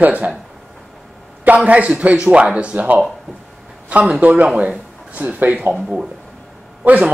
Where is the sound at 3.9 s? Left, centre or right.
Right.